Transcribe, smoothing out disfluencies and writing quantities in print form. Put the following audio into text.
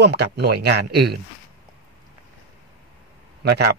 วมกับหน่วยงานอื่น นะครับ